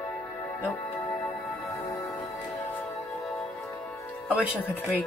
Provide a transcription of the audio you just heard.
Nope. I wish I could read.